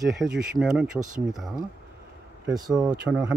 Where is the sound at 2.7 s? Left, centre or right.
Centre.